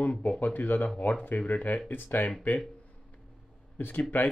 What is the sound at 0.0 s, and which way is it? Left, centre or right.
Speech, left.